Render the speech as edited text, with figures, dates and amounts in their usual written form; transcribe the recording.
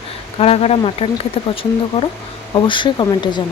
কারা কারা মাটন খেতে পছন্দ করো অবশ্যই কমেন্টে জানাও।